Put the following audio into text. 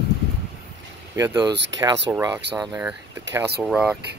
We had those Castle Rocks on there, the Castle Rock.